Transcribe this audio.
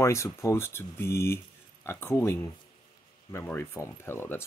Is supposed to be a cooling memory foam pillow. That's